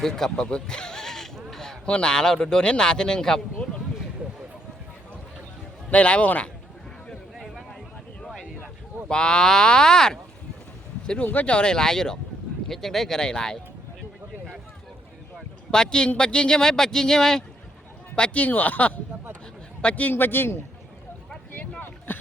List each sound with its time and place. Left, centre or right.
0.0 s speech: centre
5.9 s speech: left
7.3 s a sound: centre
9.0 s a man's voice: centre
15.7 s a man's voice: centre
18.1 s a man's voice: left
21.8 s a sound: left